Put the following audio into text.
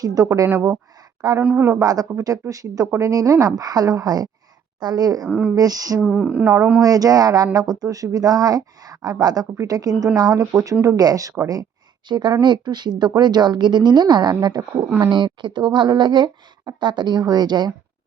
সিদ্ধ করে নেব। কারণ হলো বাঁধাকপিটা একটু সিদ্ধ করে নিলে না ভালো হয়, তাহলে বেশ নরম হয়ে যায় আর রান্না করতেও সুবিধা হয়। আর বাঁধাকপিটা কিন্তু না হলে প্রচণ্ড গ্যাস করে, সে কারণে একটু সিদ্ধ করে জল গেলে নিলে না রান্নাটা খুব মানে খেতেও ভালো লাগে আর তাড়াতাড়ি হয়ে যায়।